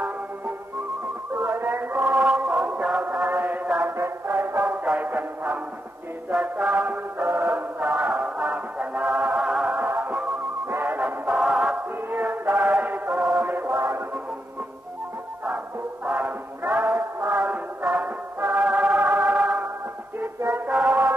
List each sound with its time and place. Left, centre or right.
1.3 s music: right; by 3.3 s centre
3.3 s mantra: right
3.9 s music: right; by 9.8 s centre
9.8 s music: right
11.3 s music: centre
12.1 s music: right
13.4 s music: right
16.1 s a sound: right
17.3 s music: centre
20.7 s music: centre